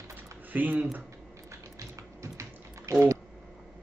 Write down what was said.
Thing. O.